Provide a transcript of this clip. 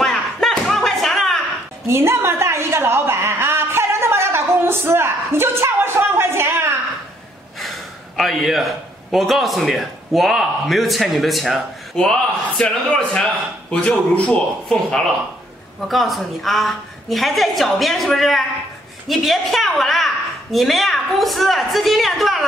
呀？那10万块钱呢？你那么大一个老板啊，开了那么大的公司，你就欠我10万块钱啊？阿姨，我告诉你，我没有欠你的钱，我捡了多少钱，我就如数奉还了。我告诉你啊，你还在狡辩是不是？你别骗我了，你们呀，公司资金链断了。